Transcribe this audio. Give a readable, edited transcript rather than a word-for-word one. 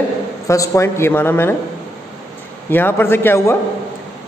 First point ये माना मैंने। यहाँ पर से क्या हुआ?